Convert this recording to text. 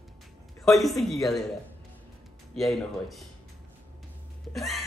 Olha isso aqui, galera. E aí, Novote?